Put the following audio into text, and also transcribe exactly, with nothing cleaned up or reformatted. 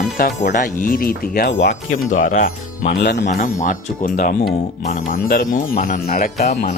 అంతా కూడా ఈ రీతిగా వాక్యం ద్వారా మనలను మనం మార్చుకుందాము. మనమందరము మన నడక, మన.